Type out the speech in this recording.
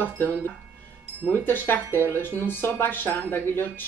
Cortando muitas cartelas num só baixar da guilhotina.